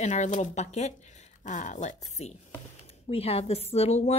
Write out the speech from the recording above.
In our little bucket, let's see. We have this little one.